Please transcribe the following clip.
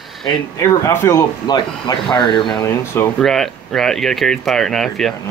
And I feel a little like a pirate every now and then. So. Right, right. You got to carry the pirate knife, yeah.